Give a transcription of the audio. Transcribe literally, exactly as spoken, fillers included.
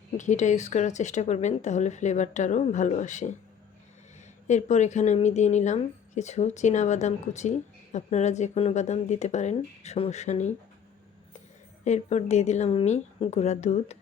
ঘিটা ইউজ করার চেষ্টা করবেন, তাহলে ফ্লেভারটা আরও ভালো আসে। এরপর এখানে আমি দিয়ে নিলাম কিছু চীনা বাদাম কুচি। আপনারা যে কোনো বাদাম দিতে পারেন, সমস্যা নেই। এরপর দিয়ে দিলাম আমি গুঁড়া দুধ।